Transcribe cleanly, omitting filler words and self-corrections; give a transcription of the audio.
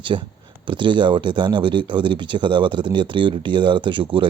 പൃഥ്വിരാജ് ആവട്ടെ താൻ അവതരിപ്പിച്ച കഥാപാത്രത്തിന്റെ എത്രയോ ഇരട്ടി യഥാർത്ഥ ഷുക്കൂർ.